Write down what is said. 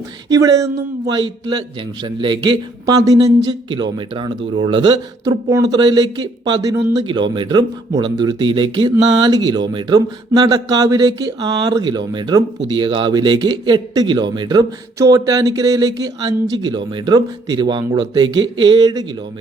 ഇവിടെ നിന്നും വൈറ്റില ജംഗ്ഷനിലേക്ക് 15 കിലോമീറ്ററാണ് ദൂരമുള്ളത്. തൃപ്പൂണിത്തുറയിലേക്ക് 11 കിലോമീറ്ററും മുളന്തുരുത്തിയിലേക്ക് 4 കിലോമീറ്ററും നടക്കാവിലേക്ക് 6 കിലോമീറ്ററും പുതിയകാവിലേക്ക് 8 കിലോമീറ്ററും ചോറ്റാനിക്കരയിലേക്ക് 5 കിലോമീറ്ററും തിരുവാങ്കുളത്തേക്ക് 7 കിലോമീറ്ററും.